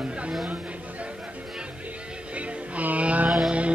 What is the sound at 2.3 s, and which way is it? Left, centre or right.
Music, right.